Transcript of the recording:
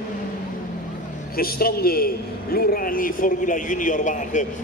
Gestrande Lurani Formula Junior wagen.